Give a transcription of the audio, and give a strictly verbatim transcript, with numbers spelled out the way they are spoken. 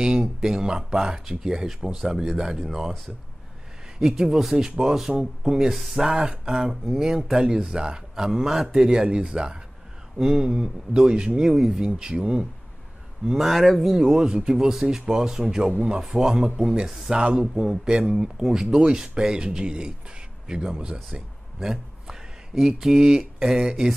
Tem uma parte que é responsabilidade nossa, e que vocês possam começar a mentalizar, a materializar um dois mil e vinte e um maravilhoso, que vocês possam, de alguma forma, começá-lo com o pé, com os dois pés direitos, digamos assim, né? E que é, esse